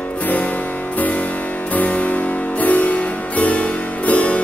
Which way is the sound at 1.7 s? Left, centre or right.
Left.